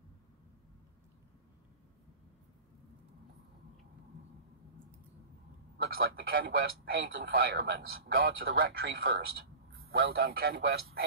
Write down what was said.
Looks like the Ken West Paignton Firemen's got to the rectory first. Well done, Ken West.